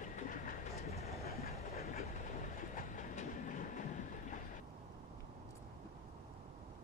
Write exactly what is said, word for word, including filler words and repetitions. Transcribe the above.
(no speech)